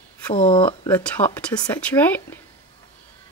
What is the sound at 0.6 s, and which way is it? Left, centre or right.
Speech, centre.